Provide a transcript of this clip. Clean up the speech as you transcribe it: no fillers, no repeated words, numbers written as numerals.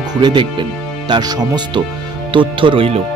ঘুরে দেখবেন তার সমস্ত তথ্য রইল।